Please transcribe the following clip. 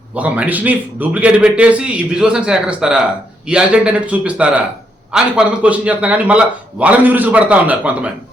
ఒక మనిషిని డూప్లికేట్ పెట్టేసి ఈ విజువల్స్ అని సేకరిస్తారా, ఈ యాక్సిడెంట్ అనేది చూపిస్తారా అని కొంతమంది క్వశ్చన్ చేస్తున్నా, కానీ మళ్ళీ వాళ్ళ మీద విరుచుకు పడతా ఉన్నారు కొంతమంది.